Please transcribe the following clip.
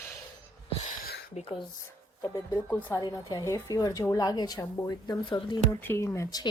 Because તબિયત બિલકુલ સારી નથી. આ હે ફીવર જેવું લાગે છે, આમ બહુ એકદમ શરદી નથી ને છે.